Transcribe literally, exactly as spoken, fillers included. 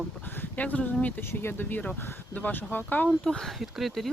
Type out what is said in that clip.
Як зрозуміти, що є довіра до вашого аккаунту? Відкрити.